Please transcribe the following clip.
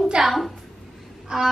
Town.